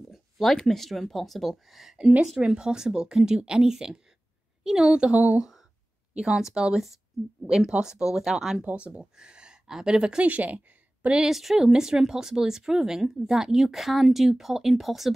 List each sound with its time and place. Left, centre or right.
0.1 s a sound: centre
0.6 s speech: centre
2.4 s speech: centre
5.1 s speech: right
6.1 s speech: centre
8.6 s speech: right
10.2 s a woman's voice: right
11.1 s speech: centre